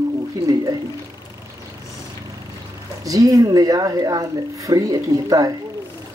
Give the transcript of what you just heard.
Kuki nei ahi. Ji hin nei a hi a le free akihitai.